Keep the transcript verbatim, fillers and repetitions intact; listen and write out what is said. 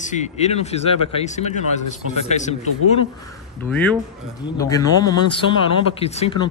Se ele não fizer, vai cair em cima de nós. A resposta vai cair em cima do Toguro, do Will, do Gnomo, Mansão Maromba, que sempre não